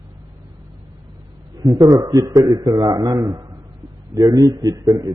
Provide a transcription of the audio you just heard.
สำหรับจิตเป็นอิสระนั้น เดี๋ยวนี้จิตเป็นอิ